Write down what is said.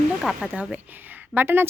কাঁপাতে হবে। বাটারনাট।